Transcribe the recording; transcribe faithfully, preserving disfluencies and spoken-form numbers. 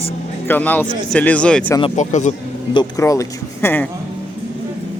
Канал спеціалізується на показу дуб кроликів.